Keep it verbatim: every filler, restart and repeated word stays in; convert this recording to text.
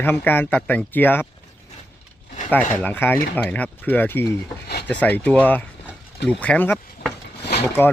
ทำการตัดแต่งเจียครับ ใต้แผ่นหลังคานิดหน่อยนะครับ เพื่อที่จะใส่ตัว loop clamp ครับ อุปกรณ์